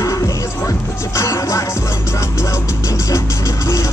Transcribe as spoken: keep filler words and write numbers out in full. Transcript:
Dance, work with your feet, rock slow, drop low, and jump to the beat.